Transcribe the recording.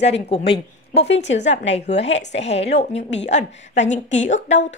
Gia đình của mình. Bộ phim chiếu rạp này hứa hẹn sẽ hé lộ những bí ẩn và những ký ức đau.